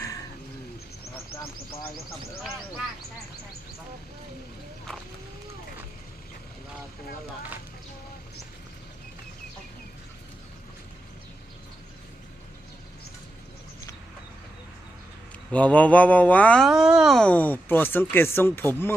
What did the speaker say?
ตามสบายเลยครับ ลาตรงนั้นล่ะ ว้าวว้าวว้าวว้าว โปรดสังเกตทรงผม